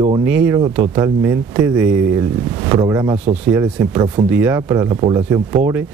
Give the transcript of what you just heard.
Pionero totalmente de programas sociales en profundidad para la población pobre.